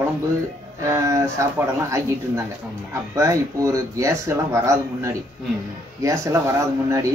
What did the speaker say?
குழம்பு சாப்பாடெல்லாம் ஆக்கிட்டு இருந்தாங்க. அப்போ இப்போ ஒரு கேஸ் எல்லாம் வராத முன்னாடி, கேஸ் எல்லாம் வராத முன்னாடி.